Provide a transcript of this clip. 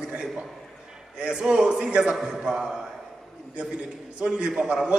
Nikahepa. So singeweza kuhepa indefinitely. So nilihepa mara moja.